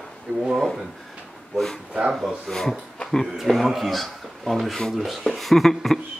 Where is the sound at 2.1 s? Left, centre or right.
Centre.